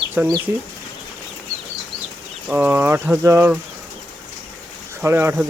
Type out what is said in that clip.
বাচ্চা নিছি 8,000, 8,500।